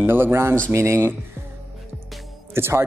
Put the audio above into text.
Milligrams, meaning it's hard.